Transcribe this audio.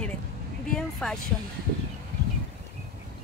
Miren, bien fashion.